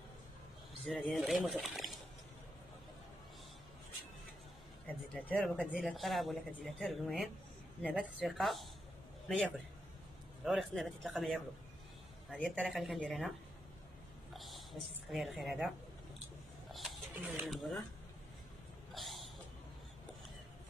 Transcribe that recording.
البزوره ديالنا دغيا يموتوا. كتزيد لها الترب وكتزيد لها التراب ولا كتزيد لها الترب. المهم النبات خصو يلقى ما ياكل، ضروري خص النبات يتلقى ما ياكلو. هذه هي الطريقة اللي كندير أنا باش يصدق لي الخير هذا. Voilà.